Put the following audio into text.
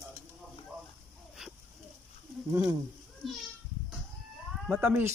Matamis.